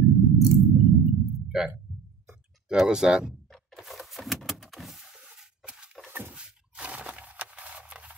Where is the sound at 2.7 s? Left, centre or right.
Centre.